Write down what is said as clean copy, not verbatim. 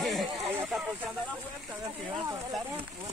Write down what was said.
Ella está pulsando la puerta, a ver si va a soltar.